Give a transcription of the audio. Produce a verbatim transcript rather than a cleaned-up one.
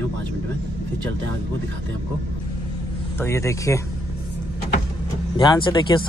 पाँच मिनट में फिर चलते हैं आगे को, दिखाते हैं आपको। तो ये देखिए, ध्यान से देखिए।